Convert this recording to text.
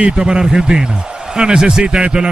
Para Argentina. No necesita esto la